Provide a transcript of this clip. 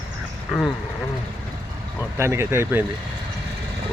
మొత్తానికైతే అయిపోయింది.